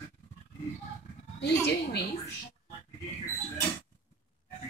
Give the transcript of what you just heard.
What are you doing, Reese?